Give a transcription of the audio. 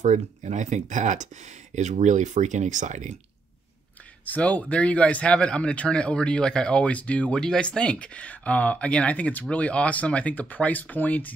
And I think that is really freaking exciting. So there you guys have it. I'm going to turn it over to you like I always do. What do you guys think? Again, I think it's really awesome. I think the price point,